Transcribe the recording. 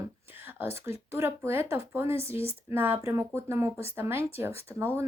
Скульптура поета в повний зріст на прямокутному постаменті встановлена.